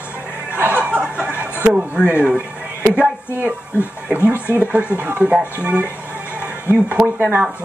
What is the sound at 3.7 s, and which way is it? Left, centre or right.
Speech, left.